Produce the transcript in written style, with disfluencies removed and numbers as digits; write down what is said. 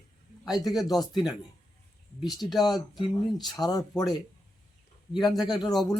আজ থেকে 10 দিন আগে বৃষ্টিটা 3 দিন ছাড়ার পরে গ্রাম থেকে একটা রবুল।